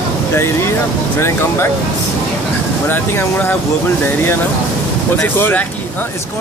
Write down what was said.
Diarrhea when I come back, but I think I'm going to have verbal diarrhea now. What's it called? Exactly, huh? It's called.